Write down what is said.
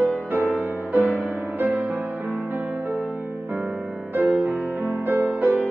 (no speech)